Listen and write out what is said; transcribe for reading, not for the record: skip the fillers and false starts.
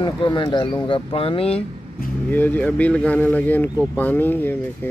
इनको मैं डालूंगा पानी। ये जी अभी लगाने लगे इनको पानी। ये देखें।